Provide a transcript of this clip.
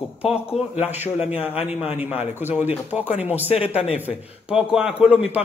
Poco lascio la mia anima animale. Cosa vuol dire? Poco animo seretanefe. Poco, ah, quello mi parla.